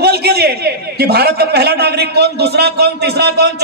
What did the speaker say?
Google कीजिए कि भारत का पहला नागरिक कौन, दूसरा कौन, तीसरा कौन।